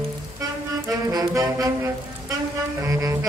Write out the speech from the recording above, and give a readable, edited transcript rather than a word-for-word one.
(no speech)